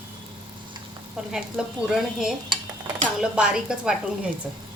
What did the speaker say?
पण ह्यातलं पुरण हे चांगलं बारीकच वाटून घ्यायचं.